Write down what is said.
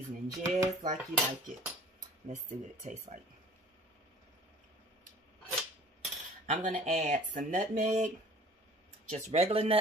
Just like you like it. Let's see what it tastes like. I'm going to add some nutmeg, just regular